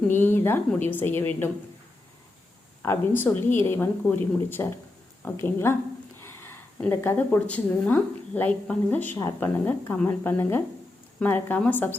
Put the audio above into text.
நீ தான் முடிவு செய்ய வேண்டும் அப்படின்னு சொல்லி இறைவன் கூறி முடித்தார். ஓகேங்களா? இந்த கதை பிடிச்சிருந்ததுன்னா லைக் பண்ணுங்கள், ஷேர் பண்ணுங்கள், கமெண்ட் பண்ணுங்கள். மறக்காமல்.